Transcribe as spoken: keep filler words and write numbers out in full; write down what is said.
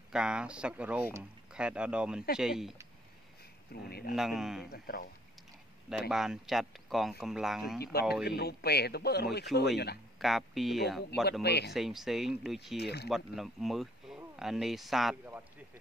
ការសឹករងខេត្តឧត្តរមានជ័យ និងដែលបានចាត់កងកម្លាំងឲ្យមកជួយការពារបទល្មើសផ្សេងផ្សេង ដូចជាបទល្មើសនេសាទ។